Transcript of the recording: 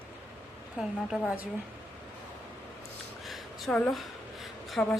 9:30 বাজবে। চলো খাবার।